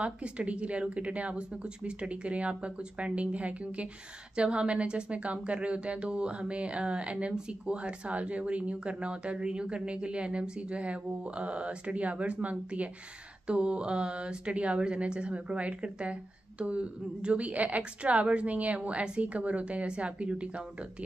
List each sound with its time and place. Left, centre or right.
0.0 s a woman's voice: right